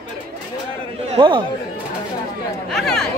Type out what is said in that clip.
போ.